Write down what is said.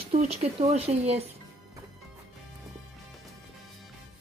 Штучки тоже есть.